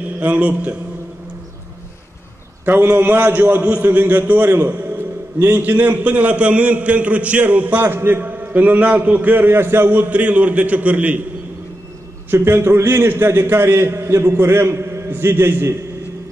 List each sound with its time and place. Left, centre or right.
0.2 s a man's voice: right
2.6 s a man's voice: right
7.8 s a man's voice: right
9.8 s a man's voice: right
12.3 s a man's voice: right